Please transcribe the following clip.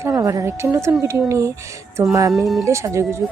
আবার আরেকটি নতুন ভিডিও নিয়ে। তো মা মেয়ে মিলে সাজুগুজু।